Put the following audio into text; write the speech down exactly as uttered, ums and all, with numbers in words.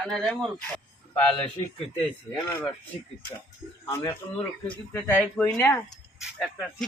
মূর্খ পালে শিক্ষিত হয়েছে, আমার শিক্ষিত। আমি একটা মূর্খ শিক্ষিত তাই কই না একটা।